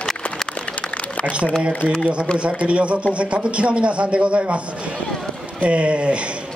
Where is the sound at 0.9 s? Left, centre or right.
Left.